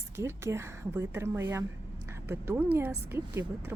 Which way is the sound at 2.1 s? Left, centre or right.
Right.